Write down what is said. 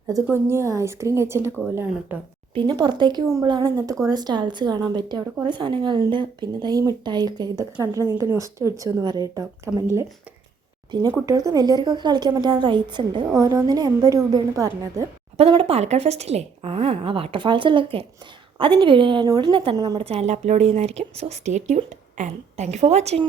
അത് കുഞ്ഞ് ഐസ്ക്രീം കഴിച്ചതിന്റെ കോലാണ് കേട്ടോ. പിന്നെ പുറത്തേക്ക് പോകുമ്പോഴാണ് ഇങ്ങനത്തെ കുറേ സ്റ്റാൾസ് കാണാൻ പറ്റുക. അവിടെ കുറേ സാധനങ്ങളുണ്ട്. പിന്നെ ദാ ഈ മിഠായിയൊക്കെ, ഇതൊക്കെ കണ്ടിട്ട് നിങ്ങൾക്ക് നൊസ്റ്റു അടിച്ചു എന്ന് പറയും കേട്ടോ കമൻറ്റിൽ. പിന്നെ കുട്ടികൾക്ക് വലിയവർക്കൊക്കെ കളിക്കാൻ പറ്റുന്ന റൈഡ്സ് ഉണ്ട്. ഓരോന്നിനും 80 രൂപയാണ് പറഞ്ഞത്. അപ്പോൾ നമ്മുടെ പാലക്കാട് ഫെസ്റ്റില്ലേ, ആ വാട്ടർഫാൾസിലൊക്കെ അതിന്റെ വീഡിയോ ഞാൻ ഉടനെ തന്നെ നമ്മുടെ ചാനൽ അപ്ലോഡ് ചെയ്യുന്നതായിരിക്കും. So stay tuned and thank you for watching.